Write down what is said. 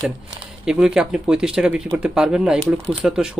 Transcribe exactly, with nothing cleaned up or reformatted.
এগুলোকে আপনি পঁয়ত্রিশ টাকা বিক্রি করতে পারবেন না? এগুলো খুচরা তো।